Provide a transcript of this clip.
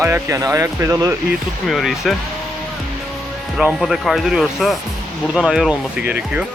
Ayak, yani ayak pedalı iyi tutmuyor ise, rampada kaydırıyorsa buradan ayar olması gerekiyor.